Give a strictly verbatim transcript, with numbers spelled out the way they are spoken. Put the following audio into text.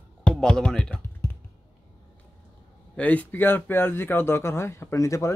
খুব ভালো মানে এটা। এই স্পিকার পেয়ার যদি কারো দরকার হয়, আপনি নিতে পারেন।